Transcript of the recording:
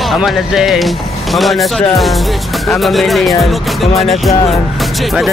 I'm on a day, I'm on a sun, I'm a million, I'm on a sun.